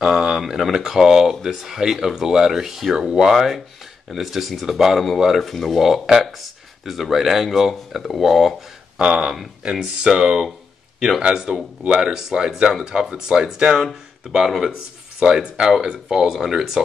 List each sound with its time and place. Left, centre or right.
0.0 s speech: centre
16.3 s speech: centre